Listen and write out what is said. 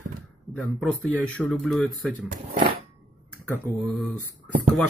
Бля, ну просто я еще люблю это с этим, как его, с квашеным.